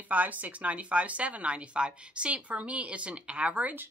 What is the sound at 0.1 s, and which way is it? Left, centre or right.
Speech, right.